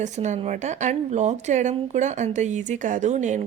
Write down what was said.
చేస్తున్నాను అనమాట. And vlog చేయడం కూడా అంత ఈజీ కాదు. నేను.